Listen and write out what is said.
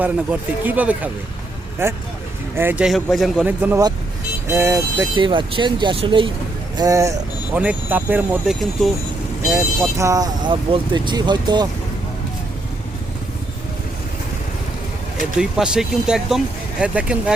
পারে না ঘর থেকে, কীভাবে খাবে? হ্যাঁ, যাই হোক ভাইজানকে অনেক ধন্যবাদ। দেখতেই পাচ্ছেন যে আসলেই অনেক তাপের মধ্যে কিন্তু কথা বলতেছি। হয়তো দুই পাশেই কিন্তু একদম দেখেন।